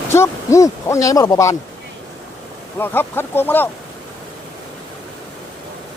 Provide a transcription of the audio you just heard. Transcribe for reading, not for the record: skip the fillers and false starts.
ชึบของไงมาหรอบาน แล้วครับคันโกงมาแล้ว